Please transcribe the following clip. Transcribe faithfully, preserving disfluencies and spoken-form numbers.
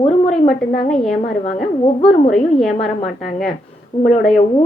ஒரு முறை மட்டும்தாங்க ஏமாறுவாங்க, ஒவ்வொரு முறையும் ஏமாற மாட்டாங்க. உங்களுடைய.